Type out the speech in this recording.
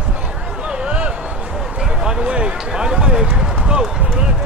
Find a way. Find a way. Go.